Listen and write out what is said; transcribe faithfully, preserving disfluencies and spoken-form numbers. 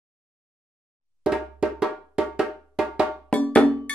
(no speech)